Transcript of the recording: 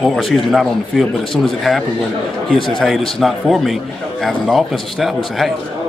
Or excuse me, not on the field, but as soon as it happened, where the kid says, hey, this is not for me, as an offensive staff, we say, hey,